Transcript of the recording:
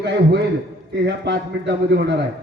काही होईल ते ह्या 5 मिनिटांमध्ये होणार आहे.